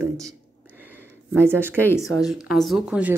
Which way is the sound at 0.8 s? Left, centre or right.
Centre.